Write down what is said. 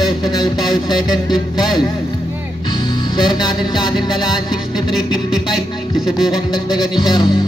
Personal foul, second team foul. Score natin sa ating talaan, 63-55. Susubukang dagdagan ni Sir.